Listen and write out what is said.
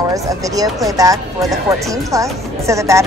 Hours of video playback for the 14 Plus, so the battery